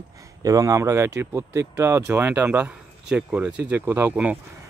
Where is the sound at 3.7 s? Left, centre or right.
Right.